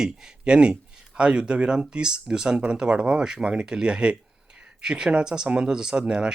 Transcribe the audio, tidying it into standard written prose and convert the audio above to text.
यांनी हा युद्धविराम 30 दिवसांपर्यंत वाढवावा अशी मागणी केली आहे. शिक्षणाचा संबंध जसा ज्ञानाशी.